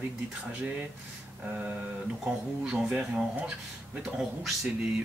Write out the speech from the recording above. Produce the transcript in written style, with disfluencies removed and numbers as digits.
Avec des trajets donc en rouge, en vert et en orange. En fait, en rouge, c'est les